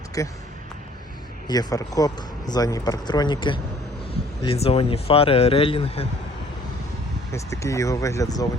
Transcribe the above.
Є фаркоп, задні парктроніки, лінзовані фари, релінги. Ось такий його вигляд зовні.